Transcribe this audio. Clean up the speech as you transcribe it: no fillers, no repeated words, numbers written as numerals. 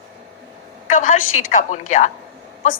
Cover sheet कापून घ्या.